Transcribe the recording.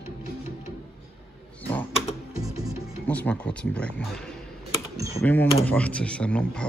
So. Muss mal kurz einen Break machen. Probieren wir mal auf 80, sind noch ein paar.